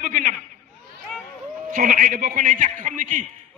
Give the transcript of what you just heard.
Bëgg ndam. Soxna Ayda, boo ko nee jàkk, xam ne kii.